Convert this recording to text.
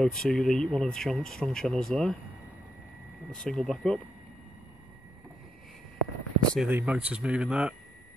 Go to the one of the strong channels there. Get the signal back up. You can see the motors moving there.